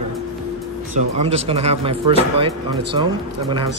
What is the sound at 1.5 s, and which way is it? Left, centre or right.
Speech, centre.